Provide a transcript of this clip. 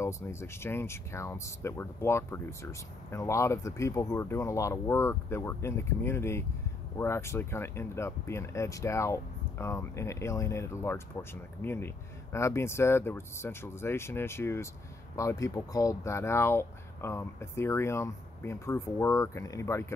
And these exchange accounts that were the block producers. And a lot of the people who were doing a lot of work that were in the community were actually kind of ended up being edged out, and it alienated a large portion of the community. Now, that being said, there were centralization issues. A lot of people called that out. Ethereum being proof of work and anybody could